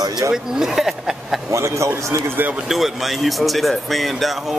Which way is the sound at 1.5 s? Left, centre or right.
Right.